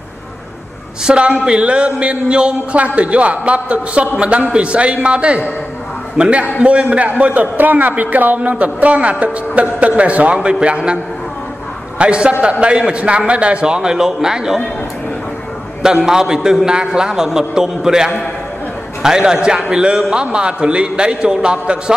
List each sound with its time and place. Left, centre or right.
1.0 s a man's voice: right
12.0 s a man's voice: right
15.8 s a man's voice: centre